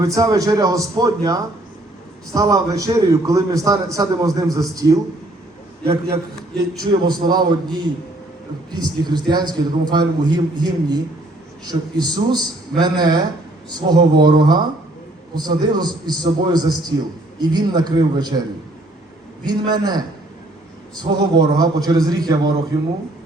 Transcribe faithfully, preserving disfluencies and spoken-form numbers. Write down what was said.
Ця вечеря Господня стала вечерею, коли ми сядемо з ним за стіл, як, як чуємо слова в одній пісні християнській, такому файному гім, гімні, що Ісус мене, свого ворога, посадив із собою за стіл, і Він накрив вечерю. Він мене, свого ворога, бо через гріх я ворог йому.